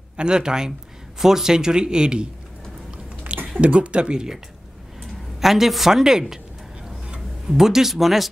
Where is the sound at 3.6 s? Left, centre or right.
Right.